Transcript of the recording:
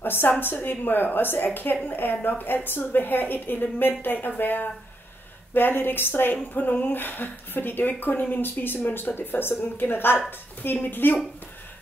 Og samtidig må jeg også erkende, at jeg nok altid vil have et element af at være lidt ekstrem på nogen, fordi det er jo ikke kun i mine spisemønstre, det er for sådan generelt hele mit liv.